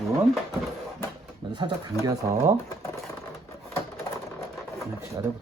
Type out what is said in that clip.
먼저 살짝 당겨서 역시 아래부터.